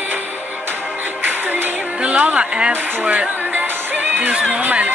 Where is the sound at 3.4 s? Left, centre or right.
Right.